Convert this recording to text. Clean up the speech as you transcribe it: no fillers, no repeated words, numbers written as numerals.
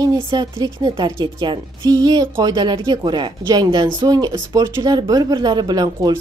Esa trekni tark etgan. FIE qoidalariga ko'ra, jangdan so'ng sportchilar bir-birlari bilan qo'l.